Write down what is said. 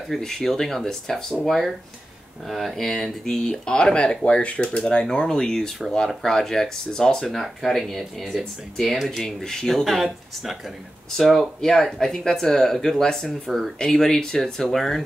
Through the shielding on this Tefzel wire, and the automatic wire stripper that I normally use for a lot of projects is also not cutting it, and it's damaging the shielding. It's not cutting it. So yeah, I think that's a good lesson for anybody to learn.